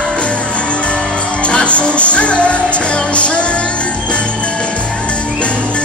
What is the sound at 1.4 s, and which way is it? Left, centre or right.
Music, left.